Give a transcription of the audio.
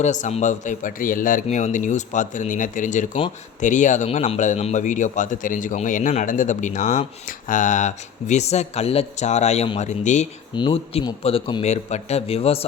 சம்பவத்தை பற்றி எல்லாருக்குமே வந்து நியூஸ் பார்த்துருந்தீங்கன்னா தெரிஞ்சிருக்கும். தெரியாதவங்க நம்ம வீடியோ பார்த்து தெரிஞ்சுக்கோங்க. என்ன நடந்தது அப்படின்னா, விஷ கள்ளச்சாராயம் அருந்தி 130க்கும் மேற்பட்ட.